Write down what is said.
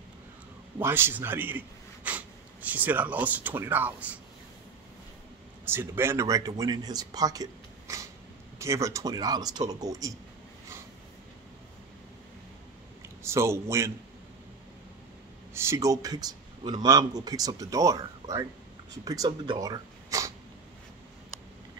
Why she's not eating? She said, I lost the $20. I said the band director went in his pocket, gave her $20, told her go eat. So when the mom go picks up the daughter, right? She picks up the daughter.